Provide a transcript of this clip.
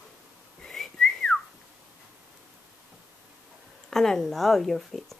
And I love your face.